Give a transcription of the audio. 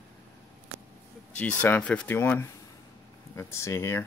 G751. Let's see here.